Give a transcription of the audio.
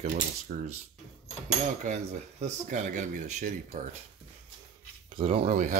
Little screws. All kinds of, this is kind of going to be the shitty part, because I don't really have.